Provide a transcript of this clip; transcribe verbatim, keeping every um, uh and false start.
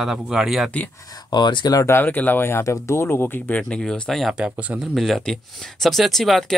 आपको गाड़ी आती है। और इसके अलावा ड्राइवर के अलावा यहाँ पे आप दो लोगों की बैठने की व्यवस्था यहाँ पे आपको इसके अंदर मिल जाती है। सबसे अच्छी बात क्या